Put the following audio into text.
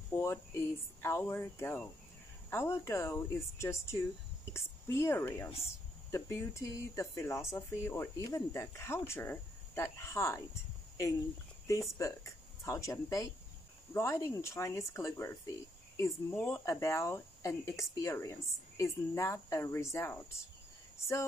What is our goal? Our goal is just to experience the beauty, the philosophy, or even the culture that hide in this book, Caoquan Bei. Writing Chinese calligraphy is more about an experience, is not a result. So